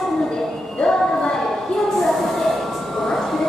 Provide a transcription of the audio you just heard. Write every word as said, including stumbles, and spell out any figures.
ので、ドアの前を広く開けてお待ちください。